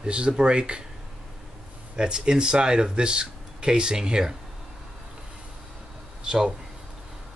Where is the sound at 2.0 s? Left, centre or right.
Centre.